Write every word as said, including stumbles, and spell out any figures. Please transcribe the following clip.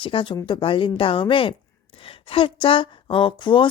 시간 정도 말린 다음에 살짝 어, 구워.